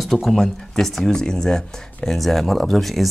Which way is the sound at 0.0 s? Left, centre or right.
Centre.